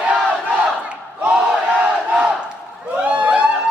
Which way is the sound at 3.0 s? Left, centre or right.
Right.